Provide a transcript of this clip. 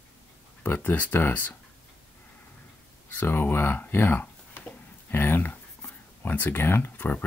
But this does. So, yeah. And once again, for